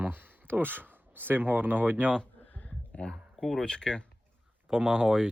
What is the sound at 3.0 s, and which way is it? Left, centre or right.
Speech, left.